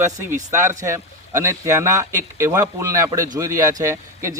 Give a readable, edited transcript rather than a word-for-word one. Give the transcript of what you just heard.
આદિવાસી વિસ્તાર છે અને ત્યાંના એક એવા પુલને આપણે જોઈ રહ્યા છે કે.